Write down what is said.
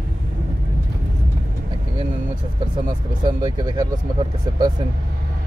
Aquí vienen muchas personas cruzando, hay que dejarlos mejor que se pasen.